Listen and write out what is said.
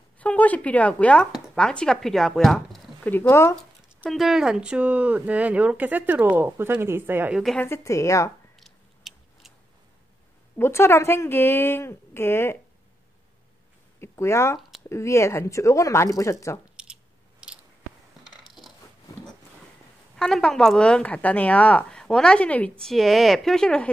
송곳이 필요하고요. 망치가 필요하고요. 그리고 흔들 단추는 이렇게 세트로 구성이 돼 있어요. 이게 한 세트예요. 모처럼 생긴 게 있고요. 위에 단추, 요거는 많이 보셨죠? 하는 방법은 간단해요. 원하시는 위치에 표시를